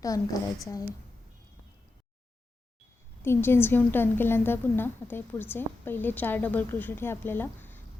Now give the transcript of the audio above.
Turn करायचं आहे. 3 chains घेऊन टर्न केल्यानंतर पुन्हा आता हे पुढचे पहिले 4 डबल क्रोशेट हे आपल्याला.